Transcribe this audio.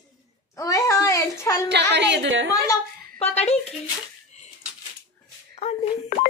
ओए होए छल टकरी मतलब पकड़ी के। अरे।